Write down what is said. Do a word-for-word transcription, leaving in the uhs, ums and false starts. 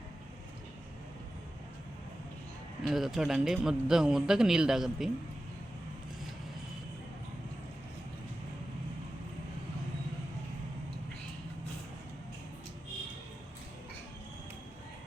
ఇదిగో చూడండి, ముద్ద ముద్దకు నీళ్ళు తాగుద్ది.